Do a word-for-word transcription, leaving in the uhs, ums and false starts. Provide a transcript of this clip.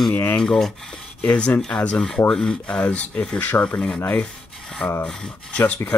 The angle isn't as important as if you're sharpening a knife, uh, just because.